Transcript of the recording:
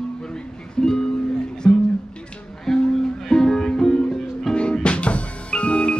What are we, Kingston? Kingston?